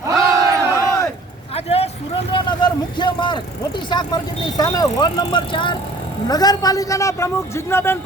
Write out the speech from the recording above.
આજે સુરેન્દ્રનગર મુખ્ય માર્ગ, મોટી શાક માર્કેટની સામે, વોર્ડ નંબર 4, નગરપાલિકાના પ્રમુખ જિજ્ઞાબેન.